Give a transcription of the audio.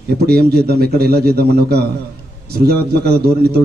ఎప్పుడు ఏం చేద్దాం, ఎక్కడ ఎలా చేద్దాం అనే ఒక సృజనాత్మక ధోరణితో.